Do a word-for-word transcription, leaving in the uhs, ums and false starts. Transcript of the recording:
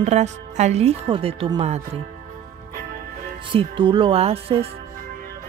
Honras al hijo de tu madre. Si tú lo haces,